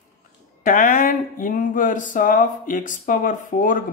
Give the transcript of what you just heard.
Tan inverse of x power 4க்கு.